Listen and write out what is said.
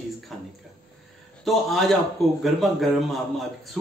चीज़ खाने का। तो आज आपको गर्मा गर्म हम आप।